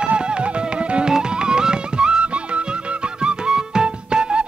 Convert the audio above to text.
(no speech)